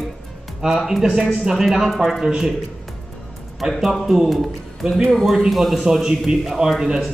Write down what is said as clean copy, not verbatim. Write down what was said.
In the sense na kailangan partnership. I've talked to, when we were working on the SOGIE ordinance.